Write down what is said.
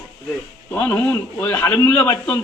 জি। তখন হুন, ওই হালিম মোল্লা বাইত্তুন।